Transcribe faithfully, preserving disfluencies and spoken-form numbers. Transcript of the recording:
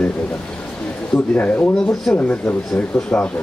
All'epoca. Tu ordinavi una porzione e mezza porzione, che costava poco.